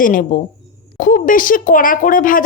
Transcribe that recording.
নেব। খুব বেশি কড়া করে ভাজা।